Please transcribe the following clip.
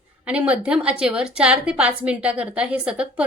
आणि मध्यम आचेवर 4 ते 5 मिनिटाकरता हे सतत.